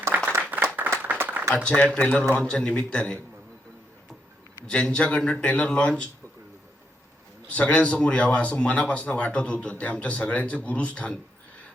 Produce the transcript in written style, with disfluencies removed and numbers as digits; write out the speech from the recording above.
आजच्या या ट्रेलर लॉन्चच्या निमित्ताने ज्यांच्याकडनं ट्रेलर लॉन्च सगळ्यांसमोर यावा असं मनापासून वाटत होतं, ते आमच्या सगळ्यांचे गुरुस्थान.